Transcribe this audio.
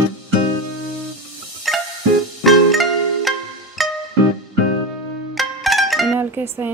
اینال که استه.